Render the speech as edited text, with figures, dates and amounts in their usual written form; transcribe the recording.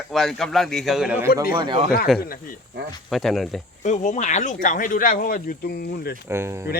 วันกำลังดีคือแล้ว คนเดียวผมลากขึ้นนะพี่ มาจากนั่นติ เออผมหารูปเก่าให้ดูได้เพราะว่าอยู่ตรงนู้นเลย เออ อยู่ใน